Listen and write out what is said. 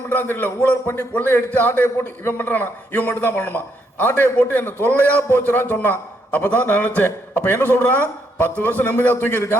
பண்றான்னு தெரியல. ஊழல் பண்ணி கொள்ளையடிச்சு ஆட்டையை போட்டு இவன் பண்றானா, இவன் மட்டும் தான் பண்ணணுமா, ஆட்டையை போட்டு என்ன தொல்லையா போச்சுறான்னு சொன்னான். அப்பதான் நான் நினைச்சேன். அப்ப என்ன சொல்றான், 10 வருஷம் நிம்மதியா தூங்கி இருக்கான்.